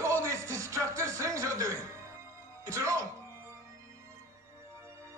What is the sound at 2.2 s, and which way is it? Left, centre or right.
Music, right.